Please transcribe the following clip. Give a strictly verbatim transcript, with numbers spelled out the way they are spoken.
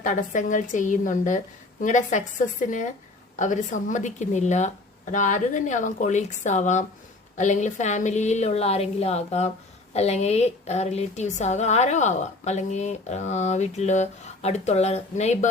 തടസ്സങ്ങൾ ചെയ്യുന്നുണ്ട്. നിങ്ങളുടെ സക്സസ്സിന് അവർ സമ്മതിക്കുന്നില്ല. അത് ആര് തന്നെ ആവാം, കൊളീഗ്സ് ആവാം, അല്ലെങ്കിൽ ഫാമിലിയിലുള്ള ആരെങ്കിലും ആകാം, അല്ലെങ്കിൽ റിലേറ്റീവ്സ് ആകാം, ആരോ ആവാം, അല്ലെങ്കിൽ വീട്ടിൽ അടുത്തുള്ള നെയ്ബർ.